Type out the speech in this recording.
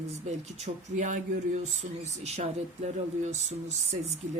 Belki çok rüya görüyorsunuz, işaretler alıyorsunuz, sezgiler.